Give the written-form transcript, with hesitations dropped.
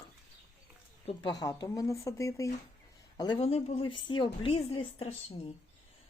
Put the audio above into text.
Тут багато ми насадили їх, але вони були всі облізлі, страшні.